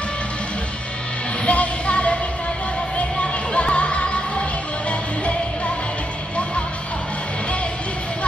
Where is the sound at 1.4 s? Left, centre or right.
Left.